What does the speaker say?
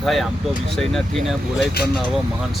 થાય આમ તો વિષય નથી ને બોલાય પણ આવા મહાન.